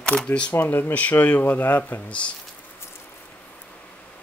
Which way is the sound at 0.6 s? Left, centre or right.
Left.